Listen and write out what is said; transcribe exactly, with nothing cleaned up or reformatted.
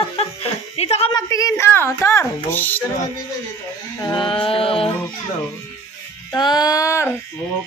Dito ka magtingin, oh, Tor. Umuhok na. Oh, Umuhok na, oh. Tor. Umuhok.